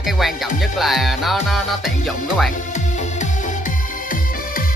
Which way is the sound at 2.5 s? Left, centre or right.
Left.